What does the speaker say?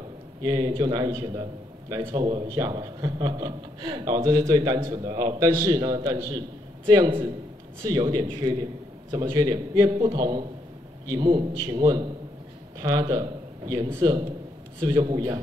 因为就拿以前的来凑合一下嘛，然后这是最单纯的哦。但是呢，这样子是有一点缺点，什么缺点？因为不同萤幕，请问它的颜色是不是就不一样？